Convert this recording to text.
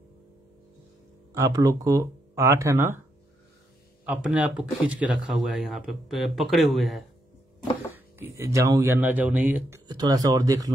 आप लोग को 8 है ना, अपने आप को खींच के रखा हुआ है, यहाँ पे पकड़े हुए है कि जाऊं या ना जाऊं, नहीं थोड़ा सा और देख लूं।